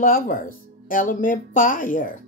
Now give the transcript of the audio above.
Lovers, element fire.